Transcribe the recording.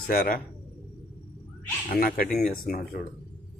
చూసారా, అన్న కటింగ్ చేస్తున్నాడు చూడు.